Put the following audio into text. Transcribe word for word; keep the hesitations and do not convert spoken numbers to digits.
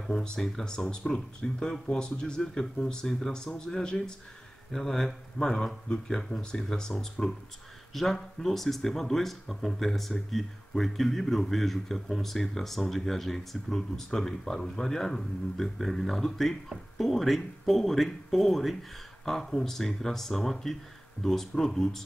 Concentração dos produtos. Então eu posso dizer que a concentração dos reagentes ela é maior do que a concentração dos produtos. Já no sistema dois, acontece aqui o equilíbrio, eu vejo que a concentração de reagentes e produtos também param de variar num determinado tempo, porém, porém, porém, a concentração aqui dos produtos.